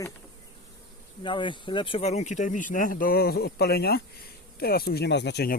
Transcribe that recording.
Miały lepsze warunki termiczne do odpalenia. Teraz już nie ma znaczenia.